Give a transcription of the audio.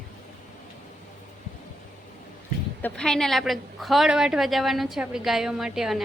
તો ફાઇનલ આપણે ખડ વાઢવા જવાનું છે આપણી ગાયો માટે અને.